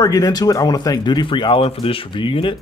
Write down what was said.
Before I get into it, I want to thank Duty Free Island for this review unit.